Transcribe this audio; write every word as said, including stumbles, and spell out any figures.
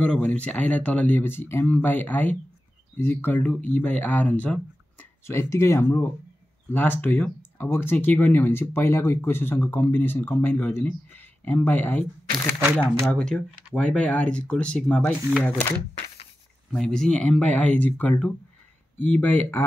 गरौँ भनेपछि आईलाई तल लिएपछि M by I is equal to E by R हुन्छ। सो यत्तिकै हाम्रो लास्ट हो यो। अब चाहिँ के गर्ने भनेपछि पहिलाको इक्वेसनसँग कम्बिनेसन कम्बाइन गरिदिने। Am by I जस्तो पहिला हाम्रो आएको थियो Y by R is equal to sigma by E आएको थियो, भनेपछि यहाँ M by I is equal to E by R.